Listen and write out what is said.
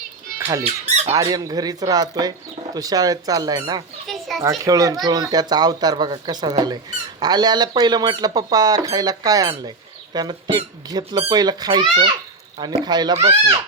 खाली. आर्यन घरीच राहतोय, तो शाळेत चाललाय ना. खेळून खेळून त्याचा अवतार बघा कसा झालाय. आल्या आल्या पहिलं म्हटलं, पप्पा खायला काय आणलंय? त्यानं ते घेतलं पहिलं खायचं आणि खायला बसला.